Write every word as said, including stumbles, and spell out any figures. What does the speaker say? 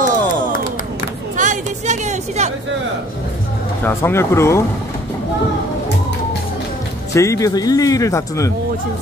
자, 이제 시작이에요, 시작. 자, 성열 크루. 제이비에서 일, 이 위를 다투는. 오, 진짜.